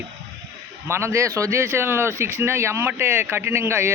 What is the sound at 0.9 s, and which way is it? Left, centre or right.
Speech, right.